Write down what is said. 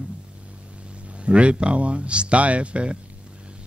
Ray Power, Star FM.